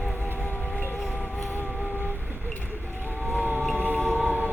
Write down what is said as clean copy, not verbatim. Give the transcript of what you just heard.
(no speech)